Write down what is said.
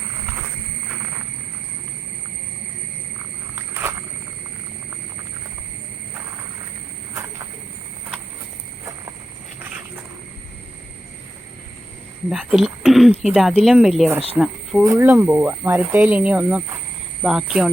ഇതതിലും വലിയ പ്രശ്നം, ഫുള്ളും പോവുക. മരത്തേൽ ഇനി ഒന്നും ബാക്കിയുണ്ട്.